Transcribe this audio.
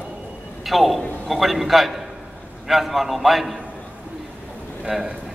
今日ここに迎えて皆様の前に、